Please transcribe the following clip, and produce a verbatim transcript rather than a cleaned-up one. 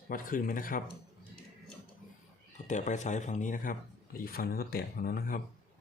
วัดคลื่นไหมนะครับ ก็แตะปลายสายฝั่งนี้นะครับ อีกฝั่งนึงก็แตะฝั่งนั้นนะครับ